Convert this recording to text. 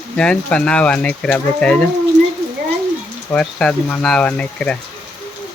જાન પણ નાવા નીકળ્યા બધા, જો વરસાદમાં નાવા નીકળ્યા.